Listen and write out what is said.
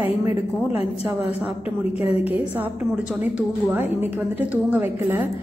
Time எடுக்கும் lunch அவள் சாப்பிட்டு முடிக்கிறதுக்கே. சாப்பிட்டு முடித்தோடனே தூங்குவா. இன்றைக்கி வந்துட்டு தூங்க வைக்கல.